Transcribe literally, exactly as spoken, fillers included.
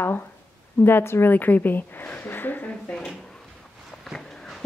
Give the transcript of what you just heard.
That's really creepy. This is insane.